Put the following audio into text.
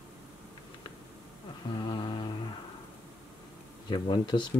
You want this.